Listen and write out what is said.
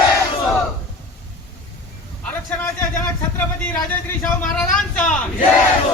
आरक्षणाचे जनक छत्रपती राजर्षी शाहू महाराजांचा.